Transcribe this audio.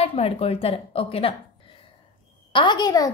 ಮಾಡ್ಕೊಳ್ತಾರೆ, ಓಕೆನಾ? ಆಗೇನಾಗುತ್ತೆ?